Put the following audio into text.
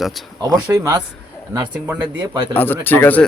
অবশ্যই মাছ নার্সিং বন্ডে দিয়ে 45 আচ্ছা, ঠিক আছে।